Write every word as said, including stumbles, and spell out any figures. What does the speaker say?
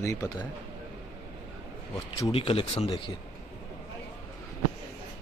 नहीं पता है। और चूड़ी कलेक्शन देखिए।